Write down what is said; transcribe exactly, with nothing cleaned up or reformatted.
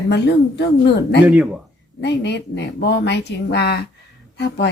มาเรื่องเรื่องเนืดใน เดี๋ยวนี้บ่ ในเน็ตเนี่ยบ่หมายถึงว่า ถ้าปล่อย